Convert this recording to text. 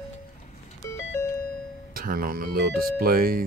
Turn on the little display.